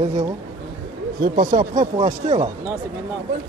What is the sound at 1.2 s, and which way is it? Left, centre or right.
Speech, right.